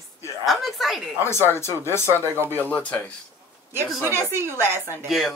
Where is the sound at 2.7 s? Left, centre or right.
Left.